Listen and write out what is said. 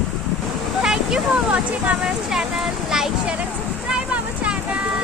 Thank you for watching our channel. Like, share and subscribe our channel.